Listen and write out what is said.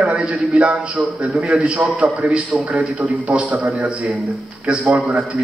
La legge di bilancio del 2018 ha previsto un credito d'imposta per le aziende che svolgono attività.